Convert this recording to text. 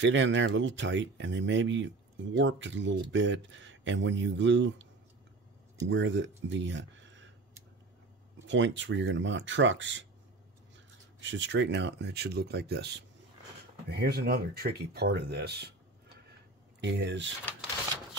Fit in there a little tight, and they may be warped a little bit, and when you glue where the points where you're going to mount trucks, should straighten out, and it should look like this. Now here's another tricky part of this, is